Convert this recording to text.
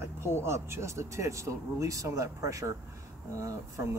I pull up just a titch to release some of that pressure from